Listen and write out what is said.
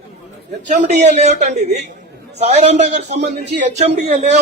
HMDA layout అండి ఇది. సాయిరామ్ నగర్ సంబంధించి హెచ్ఎండిఏ లేఅవుట్.